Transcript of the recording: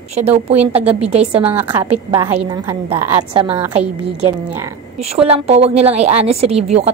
Siya daw po yung tagabigay sa mga kapitbahay ng handa at sa mga kaibigan niya. Wish ko lang po, wag nilang i-honest review.